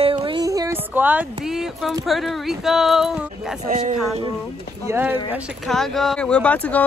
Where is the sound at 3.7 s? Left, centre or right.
Right.